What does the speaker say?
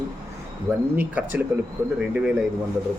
ఇవన్నీ ఖర్చులు కలుపుకొని 2,500.